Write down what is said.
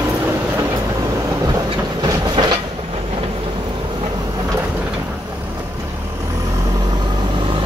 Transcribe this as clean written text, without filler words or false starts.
(no speech)